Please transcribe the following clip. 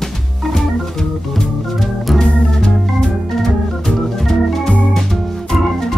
(no speech)